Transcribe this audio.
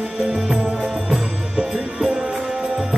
Krishna.